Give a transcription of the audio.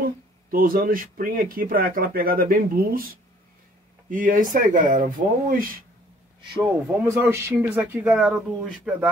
Tô usando o Spring aqui para aquela pegada bem blues. E é isso aí, galera. Vamos... Show! Vamos aos timbres aqui, galera, dos pedais.